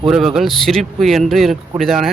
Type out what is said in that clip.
உறவுகள் சிரிப்பு என்று இருக்கக்கூடியதான.